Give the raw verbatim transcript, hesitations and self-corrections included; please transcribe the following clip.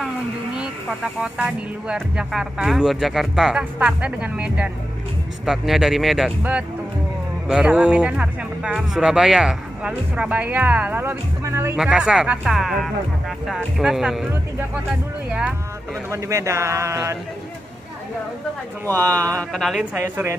Mengunjungi kota-kota di luar Jakarta. Di luar Jakarta. Kita startnya dengan Medan. Startnya dari Medan. Betul. Baru Iyalah, Medan harus yang pertama. Surabaya. Lalu Surabaya. Lalu habis itu mana lagi? Makassar. Makassar. Makassar. Kita start dulu tiga kota dulu ya. Teman-teman di Medan. Semua kenalin, saya Surya.